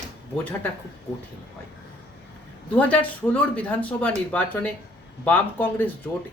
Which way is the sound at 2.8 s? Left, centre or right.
Centre.